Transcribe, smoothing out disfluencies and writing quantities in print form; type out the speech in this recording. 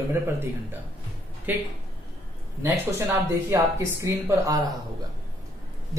Kilometre प्रति घंटा। ठीक, नेक्स्ट क्वेश्चन आप देखिए आपकी स्क्रीन पर आ रहा होगा।